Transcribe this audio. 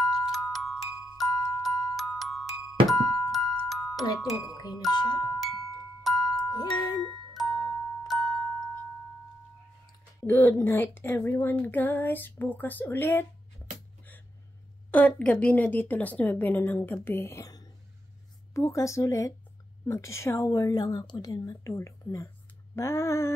I think okay na siya. Ayan. Good night everyone guys. Bukas ulit. At gabi na dito, alas 9 na ng gabi. Bukas ulit. Mag-shower lang ako din, matulog na. Bye!